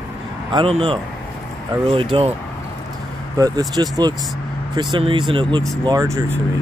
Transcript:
I don't know. I really don't. But this just looks, for some reason, it looks larger to me.